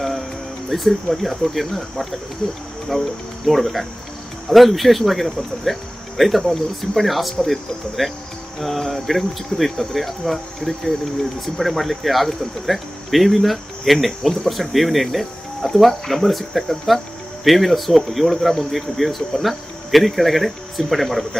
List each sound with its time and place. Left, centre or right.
0.0 s insect: centre
0.7 s speech: centre